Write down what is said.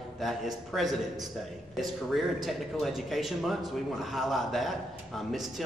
That is President's Day. It's Career and Technical Education Month, so we want to highlight that. Ms.